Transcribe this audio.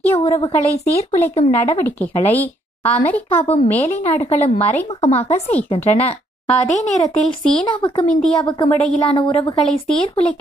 உறவுகளை சீர்குலைக்கும் நடவடிக்கைகளை அமெரிக்காவும் மேலை நாடுகளும் மறைமுகமாக செய்கின்றன. அதே நேரத்தில் சீனாவுக்கும் இந்தியாவுக்கும் இடையிலான உறவுகளை சீர்குலைக்க